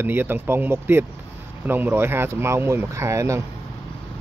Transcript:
ធានាទាំងប៉ុងមុខទៀតក្នុង150ម៉ោងមួយខែហ្នឹង។